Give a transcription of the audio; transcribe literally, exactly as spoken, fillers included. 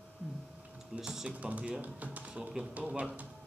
Let's check from here. So crypto, what?